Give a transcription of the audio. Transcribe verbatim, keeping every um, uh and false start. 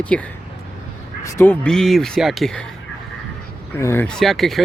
Этих стовбів всяких, е, всяких.